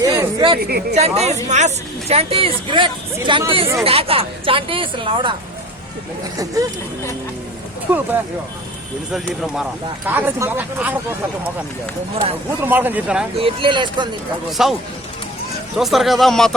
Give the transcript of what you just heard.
Chanti is mass, Chanti is great, Chanti is కేక, చంటి is లౌడా. ఎన్నిసార్లు చెప్పిన మారా కాకర కూతురు మాడకని చెప్పానా? ఇడ్లీలు వేసుకుంది. సౌ చూస్తారు కదా మా.